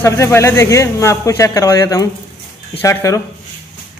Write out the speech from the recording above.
सबसे पहले देखिए मैं आपको चेक करवा देता हूँ, स्टार्ट करो।